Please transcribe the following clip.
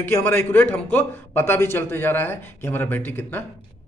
क्योंकि हमारा एक्यूरेट हमको पता भी चलते जा रहा है कि हमारा बैटरी कितना।